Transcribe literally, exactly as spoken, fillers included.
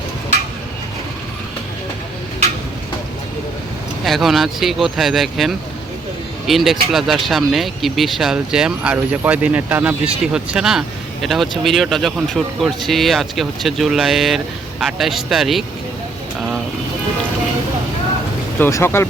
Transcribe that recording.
এখন আছি কোথায় দেখেন, ইন্ডেক্স প্লাজার সামনে, কি বিশাল জ্যাম। আর ওই যে কয়দিনের টানা বৃষ্টি হচ্ছে না, এটা হচ্ছে ভিডিওটা যখন শ্যুট করছি আজকে হচ্ছে জুলাইয়ের আঠাশ তারিখ। তো সকাল।